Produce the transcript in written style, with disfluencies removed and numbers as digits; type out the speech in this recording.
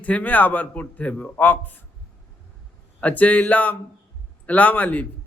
থেমে আবার পড়তে হবে, ওয়াকফ। আচ্ছা, এই লাম, লাম আলিফ।